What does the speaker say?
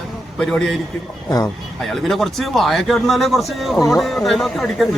പരിപാടിയായിരിക്കും. അയാൾ പിന്നെ കുറച്ച് വായൊക്കെ ഇടുന്നാലേ കുറച്ച് ഡയലോഗ് അടിക്കാൻ.